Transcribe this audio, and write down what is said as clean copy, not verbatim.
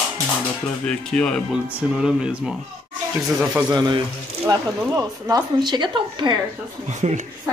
Dá pra ver aqui, ó, é bolo de cenoura mesmo, ó. O que você tá fazendo aí? Lavando louça. Nossa, não chega tão perto assim.